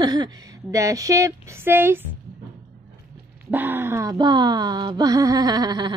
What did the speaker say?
The sheep says, ba, ba, ba.